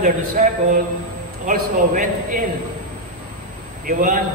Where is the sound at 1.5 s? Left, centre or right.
Right.